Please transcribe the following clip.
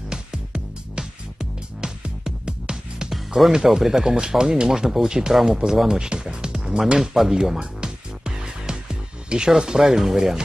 Кроме того, при таком исполнении можно получить травму позвоночника в момент подъема. Еще раз правильный вариант.